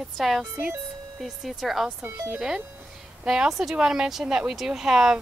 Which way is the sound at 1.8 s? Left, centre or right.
Right.